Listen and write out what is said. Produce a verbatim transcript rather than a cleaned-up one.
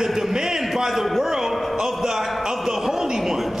The demand by the world of the of the Holy One.